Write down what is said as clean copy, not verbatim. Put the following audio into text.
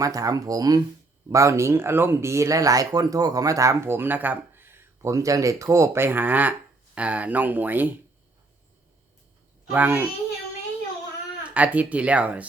มาถามผมบ่าวหนิงอารมณ์ดีหลายๆคนโทรเข้ามาถามผมนะครับ ผมจึงได้โทรไปหา น้องหมวย วาง หิวไม่หิวอ่ะ อาทิตย์ที่แล้ว